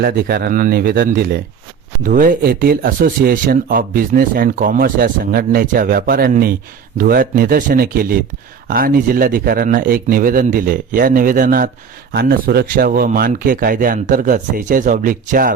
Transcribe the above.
जिल्हाधिकाऱ्यांना निवेदन दिले. धुळे येथील Association of Business and Commerce या संघटनेच्या व्यापाऱ्यांनी धुळ्यात निदर्शने केलीत आणि जिल्हाधिकाऱ्यांना एक निवेदन दिले. या निवेदनात अन्न सुरक्षा व मानके कायद्याअंतर्गत 46/4.